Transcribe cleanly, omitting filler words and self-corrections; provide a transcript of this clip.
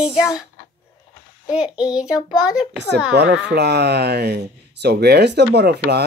It's a butterfly. It's a butterfly. So where's the butterfly?